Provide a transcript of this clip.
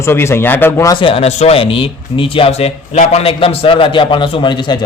320 અહીંયા આગળ ગુણાશે અને 100 એની નીચે આવશે. એટલે આપણને એકદમ સરળતાથી આપણને શું મળી જશે?